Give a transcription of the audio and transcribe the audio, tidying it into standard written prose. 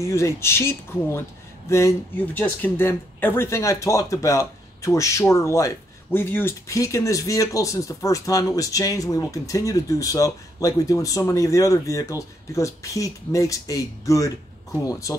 Use a cheap coolant, then you've just condemned everything I've talked about to a shorter life. We've used PEEK in this vehicle since the first time it was changed. We will continue to do so, like we do in so many of the other vehicles, because PEEK makes a good coolant. So.